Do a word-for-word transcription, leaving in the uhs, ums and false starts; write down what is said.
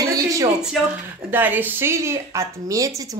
Коньячок. Да, решили отметить.